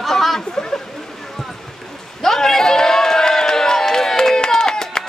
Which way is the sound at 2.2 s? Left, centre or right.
Centre.